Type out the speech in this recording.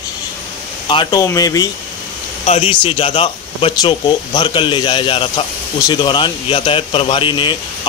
Auto में भी आधी से ज़्यादा बच्चों को भर कर ले जाया जा रहा था। उसी दौरान यातायात प्रभारी ने।